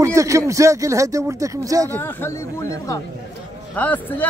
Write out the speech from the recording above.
ولدك مزاقل، هذا ولدك مزاقل. خليه يقول اللي بغى. ها السلام.